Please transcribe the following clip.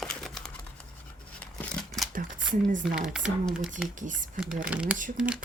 Так, це не знаю, це, мабуть, якийсь подаруночок.